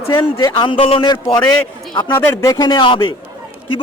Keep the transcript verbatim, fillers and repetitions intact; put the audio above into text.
যে আন্দোলনের পরে আপনাদের দেখে নেওয়া হবে। কি?